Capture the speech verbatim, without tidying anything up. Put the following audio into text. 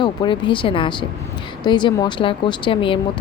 উপরে ভেসে না আসে। তো এই যে মশলার কষছে আমি এর মধ্যে।